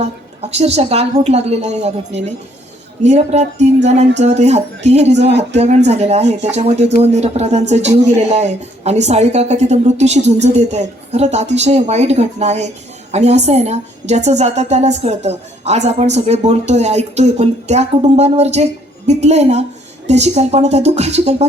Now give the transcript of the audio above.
अक्षरशः गालबोट लागलेला आहे या घटनेने. निरपराध तीन जणांचं ते तिहेरी जो हत्याकांड झालेला आहे, त्याच्यामध्ये जो निरपराधांचा जीव गेलेला आहे आणि साळी काका तिथं मृत्यूशी झुंज देत आहेत. खरंच अतिशय वाईट घटना आहे. आणि असं आहे ना, ज्याचं जातं त्यालाच कळतं. आज आपण सगळे बोलतोय, ऐकतोय, पण त्या कुटुंबांवर जे बितलंय ना, त्याची कल्पना, त्या दुःखाची कल्पना.